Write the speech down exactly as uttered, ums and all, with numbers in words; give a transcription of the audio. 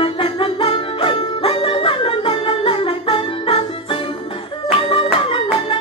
来来来，嘿，来来来来来来来来，分南京，来来来来来。